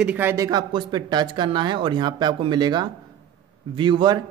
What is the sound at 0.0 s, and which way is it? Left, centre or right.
Speech, centre.